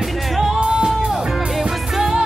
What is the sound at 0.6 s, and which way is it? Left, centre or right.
Music, right.